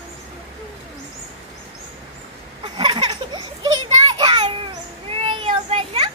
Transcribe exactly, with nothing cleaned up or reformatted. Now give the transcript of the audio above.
You got that real.